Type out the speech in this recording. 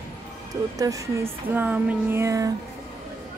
Tu też nic dla mnie.